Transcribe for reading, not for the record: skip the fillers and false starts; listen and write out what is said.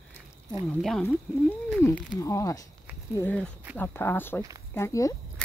While I'm going, nice, beautiful. Love parsley, don't you?